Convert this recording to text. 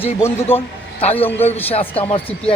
বন্ধুগণ, তারই অঙ্গ হিসেবে আজকে আমার সিপিআই।